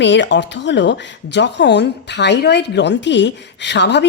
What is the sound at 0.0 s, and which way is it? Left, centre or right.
A woman's voice, left.